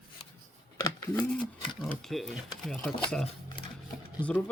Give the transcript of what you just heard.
Окей, я так все зробив.